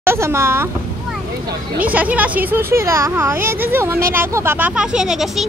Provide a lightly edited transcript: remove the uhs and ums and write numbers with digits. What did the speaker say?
说什么？你小心把骑出去了哈，因为这是我们没来过，爸爸发现那个新。